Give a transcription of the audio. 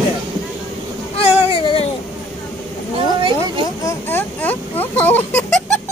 Ay, wait, wait, wait.